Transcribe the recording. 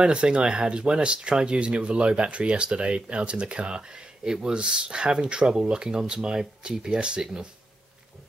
Minor thing I had is when I tried using it with a low battery yesterday out in the car, it was having trouble locking onto my GPS signal.